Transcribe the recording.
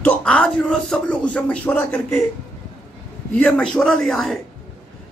तो आज इन्होंने सब लोगों से मशवरा करके ये मशवरा लिया है।